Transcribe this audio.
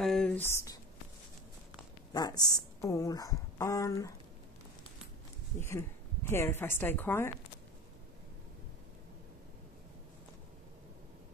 Closed. That's all on. You can hear if I stay quiet.